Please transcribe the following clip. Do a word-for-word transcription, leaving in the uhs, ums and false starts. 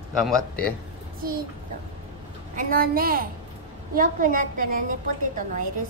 頑張って。チート。あのね、良くなったらね、ポテトの L。